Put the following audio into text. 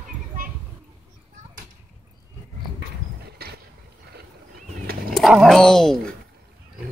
No.